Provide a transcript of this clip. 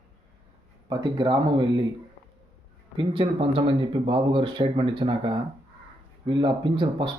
ప్రతి గ్రామం వెళ్ళి పింఛను పంచమని చెప్పి బాబు గారు స్టేట్మెంట్ ఇచ్చినాక వీళ్ళు ఆ పింఛను ఫస్ట్.